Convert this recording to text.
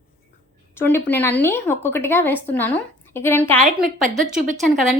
చూడండి, ఇప్పుడు నేను అన్నీ ఒక్కొక్కటిగా వేస్తున్నాను. ఇక్కడ నేను క్యారెట్ మీకు పెద్దది చూపించాను కదండి.